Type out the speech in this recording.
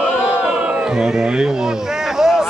Caralho, mano.